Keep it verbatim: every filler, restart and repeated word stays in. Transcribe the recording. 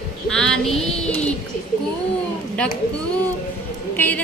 ಆನಿ, ಕುಕ್ಕು, ಡಕ್ಕು. ಕೈ.